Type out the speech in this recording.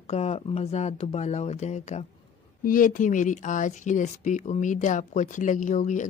का मज़ा दोबाला हो जाएगा। ये थी मेरी आज की रेसिपी, उम्मीद है आपको अच्छी लगी होगी।